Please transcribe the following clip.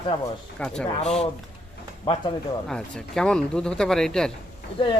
কাঁচা বয়স। এটা কাঁচা বয়স। আরো বাচ্চা নিতে পারবে। আচ্ছা, কেমন দুধ হতে পারে এটার? এটা?